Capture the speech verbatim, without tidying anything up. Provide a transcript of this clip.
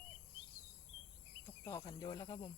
ตกต่อคันโยนแล้วครับผม